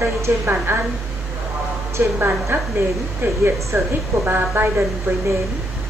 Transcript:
Trên bàn ăn. Trên bàn thắp nến, thể hiện sở thích của bà Biden với nến.